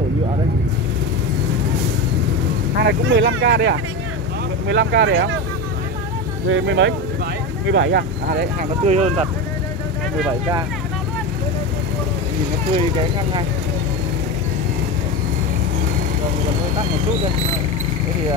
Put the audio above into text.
Nhựa đây. Hàng này cũng 15k đấy à? 15k đấy không? Về mười mấy? 17 à? À đấy, hàng nó tươi hơn thật. 17k. Nhìn nó tươi cái khác ngay. Rồi mình còn hơi tắt một chút thôi. Thế thì.